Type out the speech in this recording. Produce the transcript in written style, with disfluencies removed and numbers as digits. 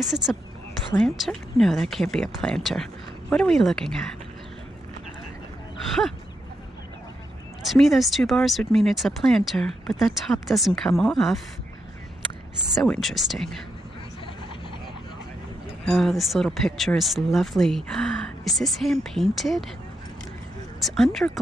Guess it's a planter? No, that can't be a planter. What are we looking at? Huh. To me, those two bars would mean it's a planter, but that top doesn't come off. So interesting. Oh, this little picture is lovely. Is this hand painted? It's under